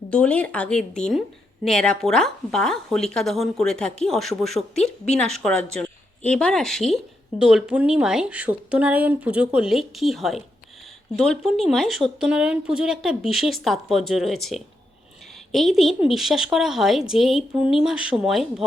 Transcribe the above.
দোলের আগের দিন ন্যাড়া পোড়া বা হোলিকা দহন করে থাকি অশুভ শক্তির বিনাশ করার জন্য। এবার আসি দোল পূর্ণিমায় সত্যনারায়ণ পুজো করলে কি হয়। দোল পূর্ণিমায় সত্যনারায়ণ পুজোর একটা বিশেষ তাৎপর্য রয়েছে। এই দিন বিশ্বাস করা হয় যে এই পূর্ণিমার সময়।